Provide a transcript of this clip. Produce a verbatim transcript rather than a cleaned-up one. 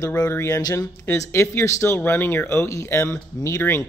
The rotary engine is if you're still running your O E M metering.